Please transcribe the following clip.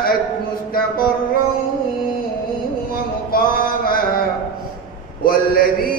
مستقرا ومقاما. والذين.